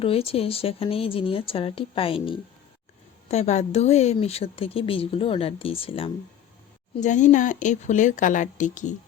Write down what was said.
রয়েছে সেখানে এই জিনিয়ার চারাটি পাইনি, তাই বাধ্য হয়ে মিশোর থেকে বীজগুলো অর্ডার দিয়েছিলাম। জানি না এই ফুলের কালারটি কি।